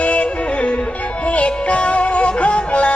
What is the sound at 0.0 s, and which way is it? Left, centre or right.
Music, left.